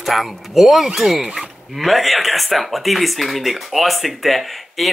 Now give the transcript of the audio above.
Aztán bontunk! Megérkeztem! A Davis még mindig alszik, de én